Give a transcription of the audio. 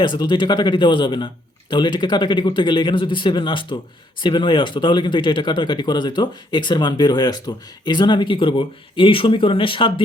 আছে, তাহলে তো এটা কাটাকাটি দেওয়া যাবে না। তাহলে এটাকে কাটাকাটি করতে গেলে এখানে যদি 7 আসতো, 7y আসতো, তাহলে কিন্তু এটা এটা কাটাকাটি করা যেত, এক্স এর মান বের হয়ে আসতো। এই জন্য আমি কি করব, এই সমীকরণে 7 দিয়ে।